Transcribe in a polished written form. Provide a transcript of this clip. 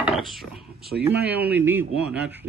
extra. So you might only need one actually.